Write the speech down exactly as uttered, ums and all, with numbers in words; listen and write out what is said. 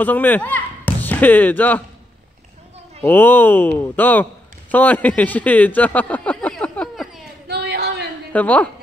성민 시작. 오, 다음 성환이 시작. 해봐.